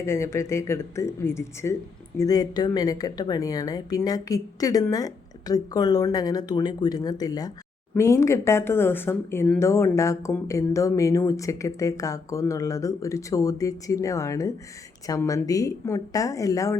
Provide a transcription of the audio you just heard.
കഴിഞ്ഞപ്പോഴത്തേക്കെടുത്ത് വിരിച്ച്. ഇത് ഏറ്റവും മെനക്കെട്ട പണിയാണ്. പിന്നെ ആ കിറ്റിടുന്ന ട്രിക്കുള്ളതുകൊണ്ട് അങ്ങനെ തുണി കുരുങ്ങത്തില്ല. മീൻ കിട്ടാത്ത ദിവസം എന്തോ ഉണ്ടാക്കും, എന്തോ മെനു ഉച്ചക്കത്തേക്കാക്കും എന്നുള്ളത് ഒരു ചോദ്യചിഹ്നമാണ്. ചമ്മന്തി, മുട്ട എല്ലാം.